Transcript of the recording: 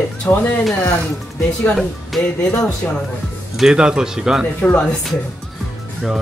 전에는 한 4시간, 4, 5시간 한 것 같아요. 4, 5시간? 네, 별로 안 했어요. 야.